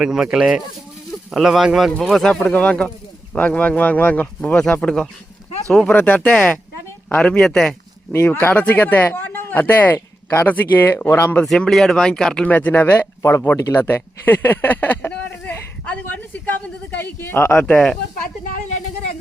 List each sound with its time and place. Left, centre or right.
0.0 s speech: centre
2.5 s speech: centre
5.9 s speech: left
6.1 s speech: centre
8.1 s speech: left
11.4 s speech: centre
13.2 s speech: left
13.7 s a sound: left
17.0 s speech: left